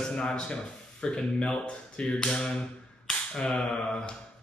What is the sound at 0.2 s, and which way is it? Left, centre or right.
Speech, left.